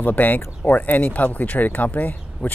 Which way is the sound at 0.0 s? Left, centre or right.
Left.